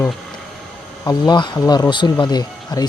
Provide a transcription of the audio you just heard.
আল্লাহ, আল্লাহর রসুল বাদে আর এই।